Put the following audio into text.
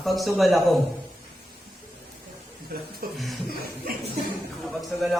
Pagsugal ako. Pagsugal.